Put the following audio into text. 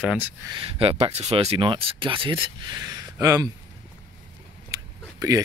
Fans. Back to Thursday nights, gutted. But yeah,